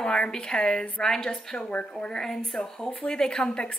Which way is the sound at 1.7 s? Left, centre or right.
Left.